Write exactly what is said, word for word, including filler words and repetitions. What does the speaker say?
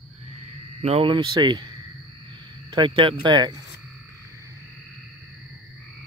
No, let me see. Take that back.